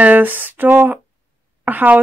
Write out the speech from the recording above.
Storehouse.